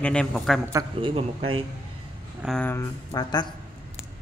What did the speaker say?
Anh em, một cây 1 tấc rưỡi và một cây 3 tấc.